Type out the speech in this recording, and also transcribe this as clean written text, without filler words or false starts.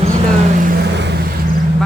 นี่เลย